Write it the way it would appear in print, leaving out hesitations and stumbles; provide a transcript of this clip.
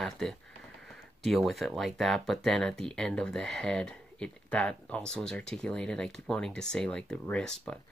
Have to deal with it like that. But then at the end of the head, that also is articulated. I keep wanting to say like the wrist, but